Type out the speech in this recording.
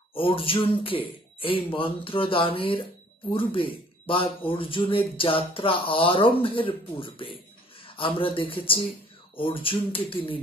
অর্জুনকে এই মন্ত্রদানের পূর্বে বা অর্জুনের যাত্রা আরম্ভের পূর্বে আমরা দেখেছি অর্জুনকে তিনি